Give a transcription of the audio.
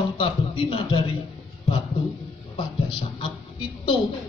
Onta betina dari batu pada saat itu.